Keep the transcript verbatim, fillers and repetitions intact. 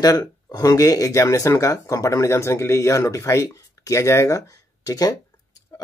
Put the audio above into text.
होंगे एग्जामिनेशन का, compartment examination के लिए यह नोटिफाई किया जाएगा, ठीक है।